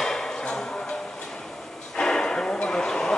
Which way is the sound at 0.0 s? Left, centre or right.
Centre.